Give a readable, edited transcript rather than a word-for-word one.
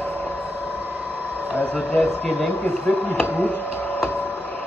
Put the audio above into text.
Also das Gelenk ist wirklich gut.